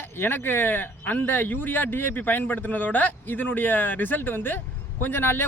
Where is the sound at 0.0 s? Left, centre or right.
Left.